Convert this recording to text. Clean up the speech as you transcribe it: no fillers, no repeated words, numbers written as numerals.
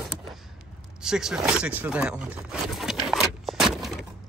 656 for that one.